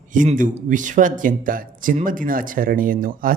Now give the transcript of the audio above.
ಇಂದು ವಿಶ್ವಾದ್ಯಂತ ಜನ್ಮದಿನಾಚರಣೆಯನ್ನು.